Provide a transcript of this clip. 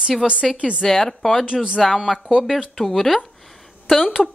Se você quiser, pode usar uma cobertura, tanto